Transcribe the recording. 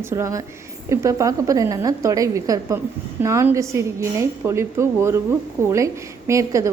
சொல்லுவாங்க. இப்போ பார்க்க போகிறது என்னென்னா தொடை விகற்பம். 4 சிறு இணை, பொழிப்பு, ஒருவு, கூழை, மேற்கது.